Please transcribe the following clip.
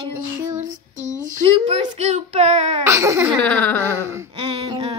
The shoes, these Pooper Scooper. And.